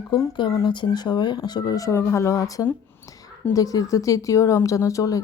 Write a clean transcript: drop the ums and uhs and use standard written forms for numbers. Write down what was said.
কেমন আছেন সবাই? আশা করি সবাই ভালো আছেন। দেখতে দেখতে তৃতীয় রমজানও চলে।